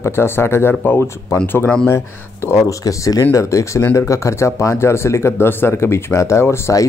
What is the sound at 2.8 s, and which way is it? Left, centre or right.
Speech, left.